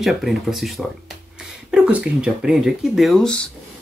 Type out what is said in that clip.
Gente aprende com essa história? A primeira coisa que a gente aprende é que Deus